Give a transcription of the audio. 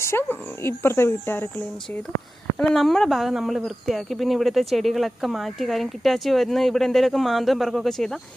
ഇപ്പുറത്തെ വീട്ടുകാർ ക്ലീൻ ചെയ്തു. അങ്ങനെ നമ്മുടെ ഭാഗം നമ്മൾ വൃത്തിയാക്കി. പിന്നെ ഇവിടുത്തെ ചെടികളൊക്കെ മാറ്റി. കാര്യം കിറ്റാച്ചി വരുന്ന ഇവിടെ എന്തെങ്കിലുമൊക്കെ മാന്തവും പറക്കുകയൊക്കെ ചെയ്താൽ.